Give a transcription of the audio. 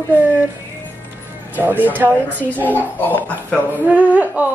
Good. It's all the Italian seasoning. Oh, I fell over. Oh.